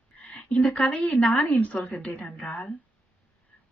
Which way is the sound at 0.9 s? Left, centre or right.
Left.